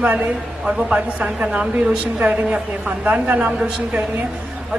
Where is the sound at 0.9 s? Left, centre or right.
Right.